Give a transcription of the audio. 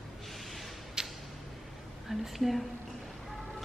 Alles leer.